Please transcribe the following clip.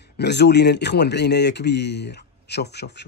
معزولين الاخوان بعناية كبيرة. شوف شوف شوف.